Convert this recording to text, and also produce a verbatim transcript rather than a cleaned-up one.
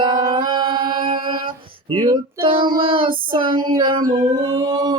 ఉత్తమ సంఘము.